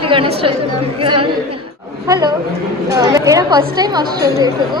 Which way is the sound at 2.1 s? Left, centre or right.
Centre.